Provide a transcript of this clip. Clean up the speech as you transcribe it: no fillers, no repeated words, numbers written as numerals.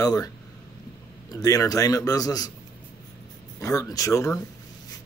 Other. The entertainment business, hurting children.